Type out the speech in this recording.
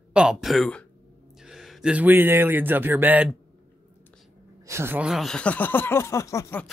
Oh, poo. There's weird aliens up here, man.